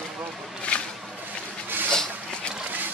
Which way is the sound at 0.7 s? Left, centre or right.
Left.